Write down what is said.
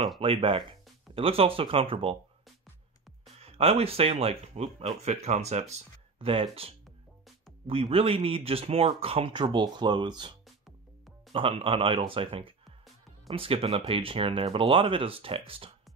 Laid back. It looks also comfortable. I always say in, like, outfit concepts that we really need just more comfortable clothes on idols, I think. I'm skipping a page here and there, but a lot of it is text.